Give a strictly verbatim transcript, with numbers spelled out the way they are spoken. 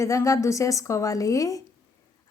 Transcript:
విధంగా దూసేసుకోవాలి.